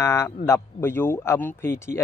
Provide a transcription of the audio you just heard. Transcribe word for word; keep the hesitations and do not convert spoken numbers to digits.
W M P T.